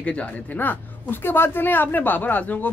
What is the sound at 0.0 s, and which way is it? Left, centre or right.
Speech, centre.